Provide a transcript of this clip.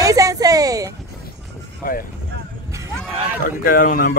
Dícense. Vaya. Aquí quedaron.